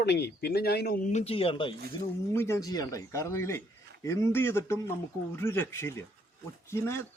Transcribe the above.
തുടങ്ങി. പിന്നെ ഞാൻ ഇതിനൊന്നും ചെയ്യാണ്ടായി, ഇതിനൊന്നും ഞാൻ ചെയ്യാണ്ടായി. കാരണം എന്ത് ചെയ്തിട്ടും നമുക്ക് ഒരു രക്ഷയില്ല. ഒച്ചിനെ.